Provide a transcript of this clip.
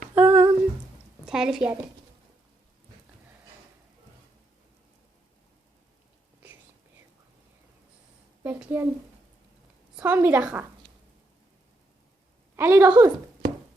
Telif yedi. Bekleyelim. Son bir dakika. 59.